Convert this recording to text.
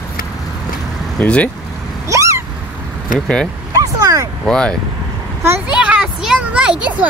Easy? Yeah. Okay. This one. Why? Because it has yellow light. This one.